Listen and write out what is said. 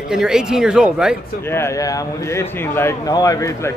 And you're 18 years old, right? Yeah, I'm only 18. Like now I weigh like